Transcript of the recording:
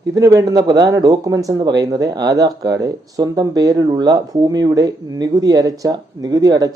ഇതിനു വേണ്ടുന്ന പ്രധാന ഡോക്യുമെന്റ്സ് എന്ന് പറയുന്നത് ആധാർ കാർഡ്, സ്വന്തം പേരിലുള്ള ഭൂമിയുടെ നികുതി അടച്ച.